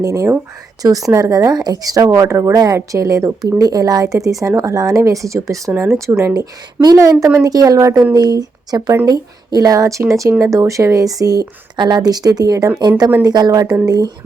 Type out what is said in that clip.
నేను చూస్తున్నారు కదా, ఎక్స్ట్రా వాటర్ కూడా యాడ్ చేయలేదు. పిండి ఎలా అయితే తీసానో అలానే వేసి చూపిస్తున్నాను చూడండి. మీలో ఎంతమందికి అలవాటు ఉంది చెప్పండి? ఇలా చిన్న చిన్న దోశ వేసి అలా దిష్టి తీయడం ఎంతమందికి అలవాటు ఉంది?